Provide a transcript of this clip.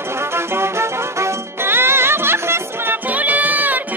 واخا صبر.